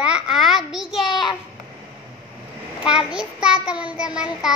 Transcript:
Abigail. Kalista teman-teman.